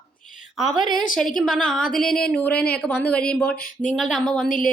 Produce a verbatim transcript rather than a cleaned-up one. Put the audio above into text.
അവർ ശരിക്കും പറഞ്ഞാൽ ആദിലേനെയും നൂറേനെയൊക്കെ വന്നു കഴിയുമ്പോൾ നിങ്ങളുടെ അമ്മ വന്നില്ലേ?